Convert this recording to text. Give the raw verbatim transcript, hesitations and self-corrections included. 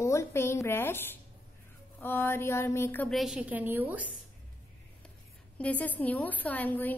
Old paint brush or your makeup brush you can use. This is new, so I am going